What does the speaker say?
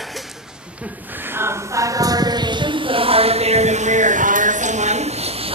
$5 donation, put a heart up there in memory or in honor of someone.